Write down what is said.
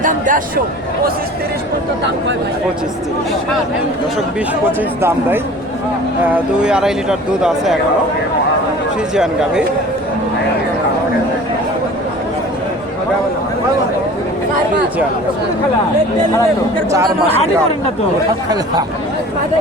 দাম 150, 25-30 পর্যন্ত দাম কয় ভাই। 25-30। দর্শক, 20-25 দাম দেয়। 2-2.5 লিটার দুধ আছে এখনো। ফ্রিজিয়ান গাভী, ফ্রিজিয়ান, 4 মাসের গাভ।